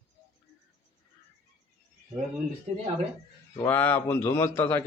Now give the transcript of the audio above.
डोळ्यातून दिसते ते आकडे. वा, आपण झुमच तसा.